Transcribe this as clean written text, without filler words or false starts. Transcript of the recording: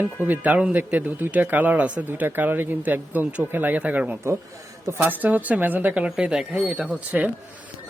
খুবই দারুণ দেখতে, দুইটা কালার আছে, দুইটা কালারই কিন্তু একদম চোখে লাগে থাকার মতো। তো ফার্স্টে হচ্ছে ম্যাজেন্টা কালারটাই দেখাই। এটা হচ্ছে